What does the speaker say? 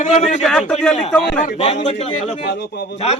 একটা দিয়ে লিখতে হবে না। ল্যাঙ্গুয়েজটা ভালো।